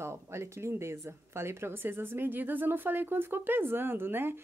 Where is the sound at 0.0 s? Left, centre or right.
Right.